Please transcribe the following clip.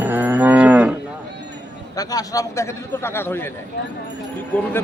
টাকা আশরাফ দেখে দিলে তো টাকা ধরিয়ে নেয়। তুই গরু।